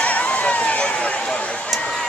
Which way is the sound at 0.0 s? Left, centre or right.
Left.